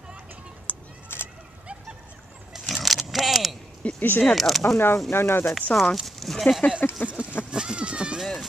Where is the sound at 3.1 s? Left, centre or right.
Centre.